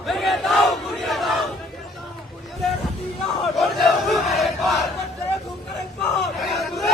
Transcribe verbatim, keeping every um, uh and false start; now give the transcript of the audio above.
ভেঙে দাও, গুড়িয়ে দাও। হাতিয়ার। গর্জে উঠুক আরেকবার। গর্জে উঠুক আরেকবার।